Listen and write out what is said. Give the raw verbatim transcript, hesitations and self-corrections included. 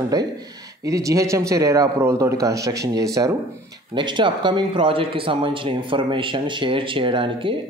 ఉంటాయి. ఇది GHMC RERA approval తోటి కన్స్ట్రక్షన్ చేశారు. నెక్స్ట్ అప్కమింగ్ ప్రాజెక్ట్కి సంబంధించిన ఇన్ఫర్మేషన్ షేర్ చేయడానికి.